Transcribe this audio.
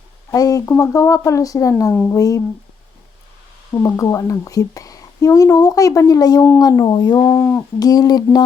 Ay gumagawa pala sila ng wave. Gumagawa ng wave. Yung inuukay ba nila yung ano, yung gilid ng